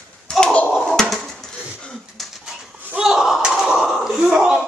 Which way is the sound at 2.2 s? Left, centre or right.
Centre.